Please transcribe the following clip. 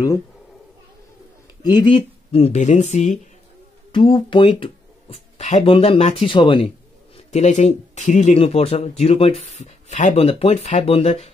यदि भ्यालेन्सी 2.5 भन्दा माथि छ भने त्यसलाई चाहिँ 3 लेख्नुपर्छ, 0.5 भन्दा 0.5 भन्दा।